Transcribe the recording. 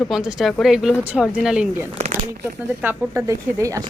50 টাকা করে। এগুলো হচ্ছে অরিজিনাল ইন্ডিয়ান। আমি একটু আপনাদের কাপড়টা দেখিয়ে দেই।